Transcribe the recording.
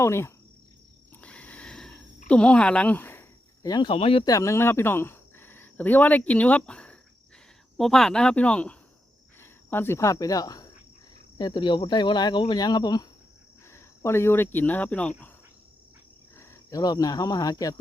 นี่ ตุ่มเขาหาหลัง ก็ยังเขามาอยู่แต้มหนึ่งนะครับ พี่น้อง แต่ถือว่าได้กินอยู่ครับ บ่พลาดนะครับ พี่น้อง มันสิพลาดไปแล้ว ได้ตัวเดียวได้บ่หลายก็บ่เป็นหยังครับผม พอได้อยู่ได้กินนะครับ พี่น้อง เดี๋ยวรอบหน้าเขามาหาแก้